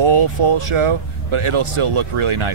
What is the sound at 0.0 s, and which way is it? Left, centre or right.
Speech, right.